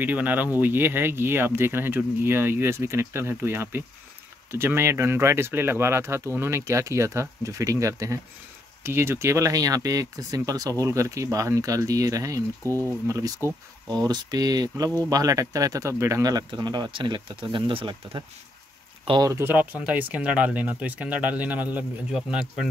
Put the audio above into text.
Video बना रहा हूँ वो ये है, ये आप देख रहे हैं जो ये USB connector है। तो यहाँ पे तो जब मैं ये एंड्रॉयड डिस्प्ले लगवा रहा था तो उन्होंने क्या किया था, जो फिटिंग करते हैं कि ये जो केबल है यहाँ पे एक सिंपल सा होल करके बाहर निकाल दिए रहे इनको, मतलब इसको, और उस पर मतलब वो बाहर लटकता रहता था, बेढंगा लगता था, मतलब अच्छा नहीं लगता था, गंदा सा लगता था। और दूसरा ऑप्शन था इसके अंदर डाल देना, तो इसके अंदर डाल देना मतलब जो अपना पेन